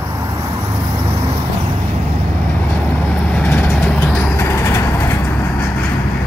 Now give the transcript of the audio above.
(no speech)